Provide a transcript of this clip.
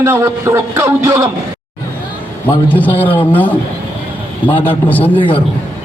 ఒక్క ఉద్యోగం. మా విద్యాసాగర్ అన్న, మా డాక్టర్ సంజయ్ గారు.